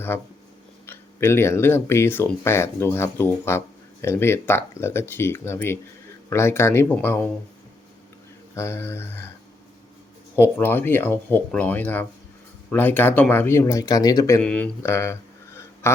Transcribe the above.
ครับ เป็นเหรียญเลื่อนปี 08 ดูครับดูครับ เห็นพี่ตัดแล้วก็ฉีกนะพี่ รายการนี้ผมเอา600พี่เอา600นะครับ รายการต่อมาพี่รายการนี้จะเป็น พระ